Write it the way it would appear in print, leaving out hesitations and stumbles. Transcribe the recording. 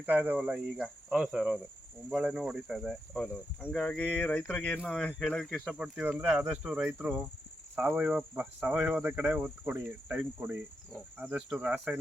ಹೊಡಿತಾ ಇದಾವಲ್ಲ ಈಗ. ಹೌದು ಸರ್, ಹೌದು. ಒಂಬಳೆನೂ ಹೊಡಿತಾ ಇದೆ. ಹೌದು. ಹಂಗಾಗಿ ರೈತರಿಗೆ ಏನು ಹೇಳೋಕೆ ಇಷ್ಟಪಡ್ತೀವಿ ಅಂದ್ರೆ, ಆದಷ್ಟು ರೈತರು ಸಾವಯವದ ಕಡೆ ಒತ್ತು ಕೊಡಿ, ಟೈಮ್ ಕೊಡಿ. ಆದಷ್ಟು ರಾಸಾಯನಿಕ.